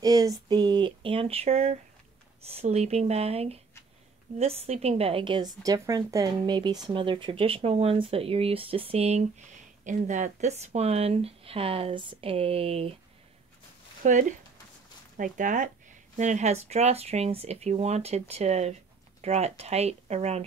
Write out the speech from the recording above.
Is the Ancheer sleeping bag. This sleeping bag is different than maybe some other traditional ones that you're used to seeing, in that this one has a hood like that. Then it has drawstrings if you wanted to draw it tight around